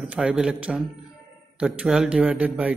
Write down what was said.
5 electron, तो 12 divided by